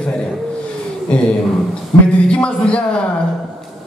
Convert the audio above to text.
Περιφέρεια. Με τη δική μας δουλειά.